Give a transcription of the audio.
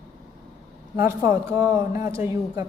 แรชฟอร์ดก็น่าจะอยู่กับ